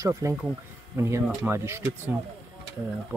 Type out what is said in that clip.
Stofflenkung und hier nochmal die Stützen.